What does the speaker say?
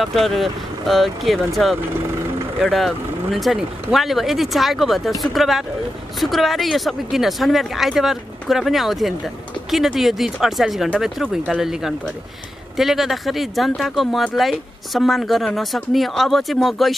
Doctor के भन्छ एउटा हुनुहुन्छ नि, उहाँले यदि चाहेको भए त शुक्रबारै यो सबै किन शनिबार आइतबार कुरा पनि आउँथ्यो नि त, किन त यो 48 घन्टामा यत्रो भुइँकालो लिगाउनु पर्यो? त्यसले गर्दाखेरि जनताको मतलाई सम्मान गर्न नसक्ने। अब चाहिँ म गइ।